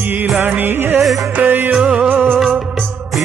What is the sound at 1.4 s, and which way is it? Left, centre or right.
Music, right.